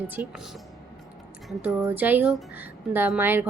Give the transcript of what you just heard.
তো যাই হোক, মায়ের।